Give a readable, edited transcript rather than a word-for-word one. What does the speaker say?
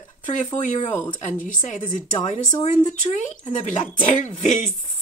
3 or 4 year old and you say there's a dinosaur in the tree, and they'll be like, don't be